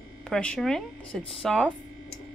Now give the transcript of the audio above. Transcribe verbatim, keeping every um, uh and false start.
Pressuring so it's soft.